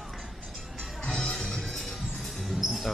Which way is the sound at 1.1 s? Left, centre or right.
Left.